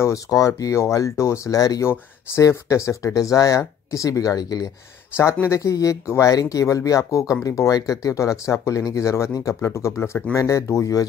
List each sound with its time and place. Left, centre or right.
0.3 s speech: left
2.4 s speech: left
5.5 s speech: left
6.0 s speech: left
6.3 s speech: left
7.4 s speech: left
10.3 s speech: left